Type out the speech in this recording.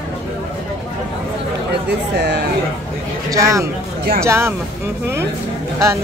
This Jam. Jam. And.